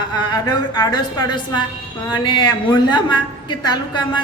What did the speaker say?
આડોશ પાડોશમાં અને મોહલ્લામાં કે તાલુકામાં.